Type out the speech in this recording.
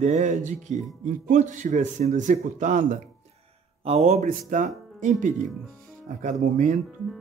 Ideia de que, enquanto estiver sendo executada, a obra está em perigo. A cada momento,